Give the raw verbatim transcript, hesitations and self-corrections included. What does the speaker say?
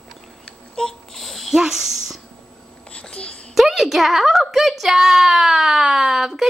Yes. There you go. Good job. Good.